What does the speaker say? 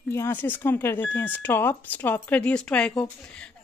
यहाँ से इसको हम कर देते हैं स्टॉप। स्टॉप कर दिए इस टॉय को।